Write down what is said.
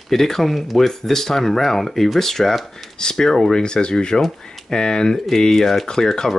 It did come with, this time around, a wrist strap, spare O-rings as usual, and a clear cover.